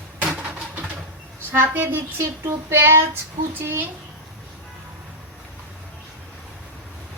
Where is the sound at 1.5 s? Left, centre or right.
Right.